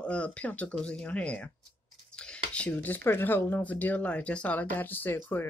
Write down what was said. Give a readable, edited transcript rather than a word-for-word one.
Pentacles in your hand. Shoot, this person holding on for dear life. That's all I got to say, Aquarius.